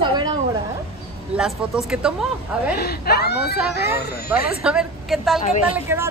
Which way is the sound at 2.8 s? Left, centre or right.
Left.